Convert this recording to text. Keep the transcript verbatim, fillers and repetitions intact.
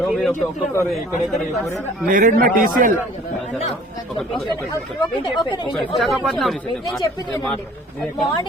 ఒక్కొక్కరు ఎక్కడెక్కడ చెప్పుర్రి. నేరేడ్మెట్ ఈసీఎల్. ఒకటి, ఒక్క నిమిషం, నేను చెప్పింది వినండి. మార్నింగ్.